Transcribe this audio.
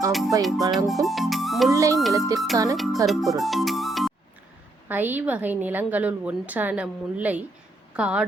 ஔவை வழங்கும் முல்லை நிலத்திற்கான கருப்பொருள். ஐவகை நிலங்களுள் ஒன்றான முல்லை காடும்.